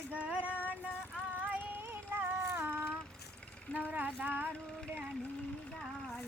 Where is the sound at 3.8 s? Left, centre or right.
Right.